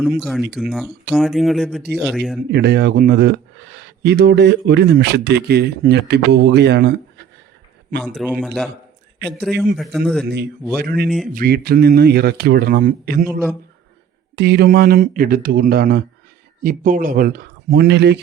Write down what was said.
കാണിക്കുന്ന കാര്യങ്ങളെപ്പറ്റി അറിയാൻ ഇടയാകുന്നത്. ഇതോടെ ഒരു നിമിഷത്തേക്ക് ഞെട്ടിപ്പോവുകയാണ്. മാത്രവുമല്ല, എത്രയും പെട്ടെന്ന് തന്നെ വരുണിനെ വീട്ടിൽ നിന്ന് ഇറക്കി വിടണം എന്നുള്ള തീരുമാനം എടുത്തുകൊണ്ടാണ് ഇപ്പോൾ അവൾ മുന്നിലേക്ക്.